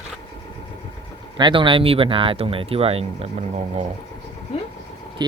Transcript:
ไหนตรงไหนมีปัญหาตรงไหนที่ว่าเองมันงองอ ที่